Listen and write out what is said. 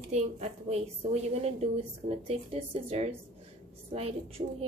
Thing at waist. So what you're gonna do is gonna take the scissors, slide it through here.